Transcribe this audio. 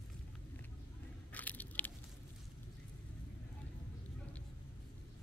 (no speech)